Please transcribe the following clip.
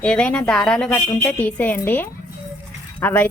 ఏవైనా దారాలు కట్టుంటే తీసేయండి. అవి.